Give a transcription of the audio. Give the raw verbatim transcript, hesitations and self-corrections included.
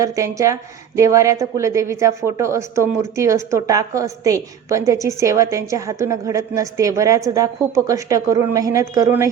त्यांच्या देव्हाऱ्यात कुलदेवीचा फोटो असतो, मूर्ती असतो, टाक असते, पण त्याची सेवा त्यांच्या हातून घडत नसते. बऱ्याचदा खूप कष्ट करून, मेहनत करूनही.